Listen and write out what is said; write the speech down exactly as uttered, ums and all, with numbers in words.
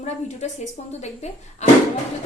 তোমরা ভিডিওটা শেষ পর্যন্ত দেখবে। আর তোমাদের যদি